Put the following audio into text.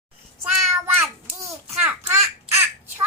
สวัสดีค่ะพระอะช